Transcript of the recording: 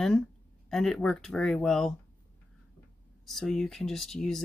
And it worked very well. So you can just use